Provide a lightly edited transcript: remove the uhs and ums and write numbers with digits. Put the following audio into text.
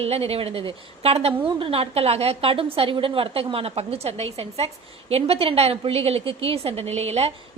நிறைவடைந்தது. கடந்த 3 நாட்களாக கடும் சரிவுடன் வர்த்தகமான பங்குச்சந்தை சென்செக்ஸ் 82,000 புள்ளிகளுக்கு கீழ் சென்ற நிலையில.